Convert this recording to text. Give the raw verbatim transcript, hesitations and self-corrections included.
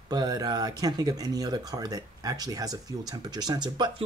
But uh, I can't think of any other car that actually has a fuel temperature sensor. But fuel